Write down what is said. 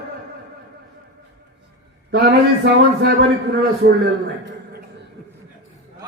तानाजी सावंत साहेबांनी कुणाला सोडलेलं नाही.